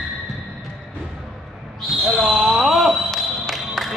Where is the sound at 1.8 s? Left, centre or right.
Centre.